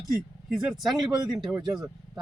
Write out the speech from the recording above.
ही जर चांगली पद्धतीने ठेवायची असेल तर.